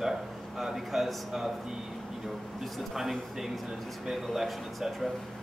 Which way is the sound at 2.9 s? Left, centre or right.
Centre.